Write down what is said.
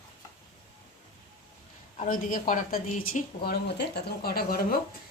আর ওইদিকে কড়াটা দিয়েছি গরম হতে, ততক্ষণ কড়াটা গরম হোক।